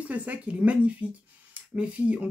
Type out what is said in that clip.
Le sac, il est magnifique. Mes filles ont